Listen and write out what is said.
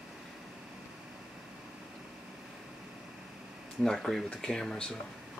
Not great with the camera, so.